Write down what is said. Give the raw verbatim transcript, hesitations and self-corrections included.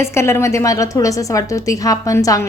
कलरमध्ये मला थोडंसं असं वाटतं होतं की हा पण चांगला.